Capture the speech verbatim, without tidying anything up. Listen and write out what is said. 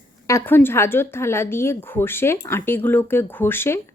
এখন ঝাঁঝর থালা দিয়ে ঘষে, আটিগুলোকে ঘষে।